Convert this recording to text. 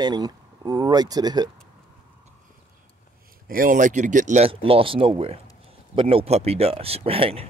Standing right to the hip. They don't like you to get lost nowhere, but no puppy does, right?